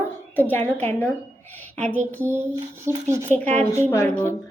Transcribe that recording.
তো জানো কেন? আজকে কি কি পিঠে খাওয়ার দিন নাকি? পার্বণ।